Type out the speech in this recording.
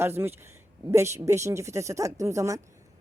Şarjım 3 5. Vitese taktığım zaman.